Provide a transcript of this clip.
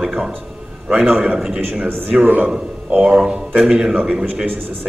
They can't. Right now, your application has 0 log or 10 million log, in which case it's the same.